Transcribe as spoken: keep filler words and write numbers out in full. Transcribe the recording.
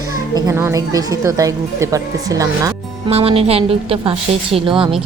এখানে অনেক বেশি তো, তাই ঘুরতে পারতেছিলাম না। মামানের হ্যান্ডউইকটা পাশেই ছিল, আমি।